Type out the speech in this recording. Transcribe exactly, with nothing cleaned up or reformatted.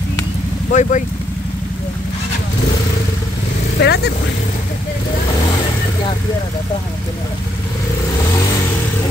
Voy, voy. Espérate. Ya, piedra de atrás, no tiene.